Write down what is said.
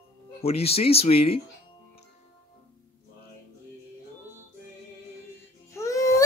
What do you see, sweetie?